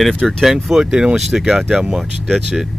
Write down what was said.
And if they're 10 foot, they don't stick out that much. That's it.